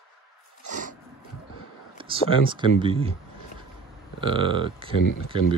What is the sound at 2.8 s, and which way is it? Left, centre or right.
Speech, centre.